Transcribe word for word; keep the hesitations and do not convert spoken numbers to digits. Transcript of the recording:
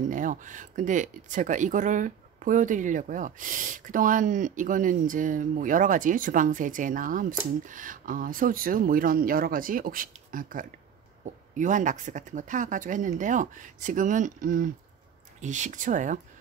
있네요. 근데 제가 이거를 보여드리려고요. 그동안 이거는 이제 뭐 여러 가지 주방세제나 무슨 어, 소주 뭐 이런 여러 가지 옥시 아까 유한락스 같은 거 타가지고 했는데요. 지금은 음, 이 식초예요.